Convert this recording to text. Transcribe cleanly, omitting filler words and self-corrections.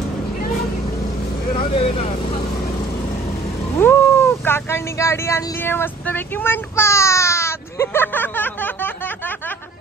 काकांनी गाडी आणली आहे मस्तपैकी मंडपात.